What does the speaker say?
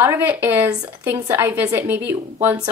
A lot of it is things that I visit maybe once a